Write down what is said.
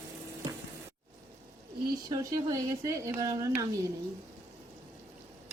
ইলিশ সর্ষে হয়ে গেছে, এবার আমরা নামিয়ে নেই।